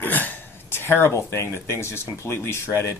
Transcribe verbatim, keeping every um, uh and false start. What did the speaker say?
Terrible thing. The thing's just completely shredded.